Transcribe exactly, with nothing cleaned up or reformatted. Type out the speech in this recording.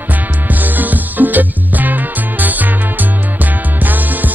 (no speech)